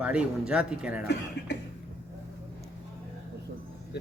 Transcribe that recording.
વાડી ઊંઝાથી કેનેડામાં આવે.